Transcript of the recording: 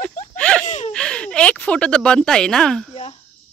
एक फोटो तो बनता है ना।